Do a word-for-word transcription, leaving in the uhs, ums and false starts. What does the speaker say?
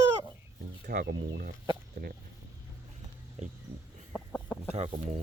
กินข้าวกับหมูนะครับตัวเนี้ย ไอ้ กินข้าวกับหมู